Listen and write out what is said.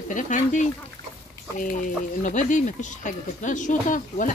الفراخ عندي النوبة دي مفيش حاجة، كانت لها شوطه ولا.